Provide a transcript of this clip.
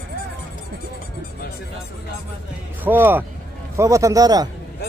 خو، خو وطندارا.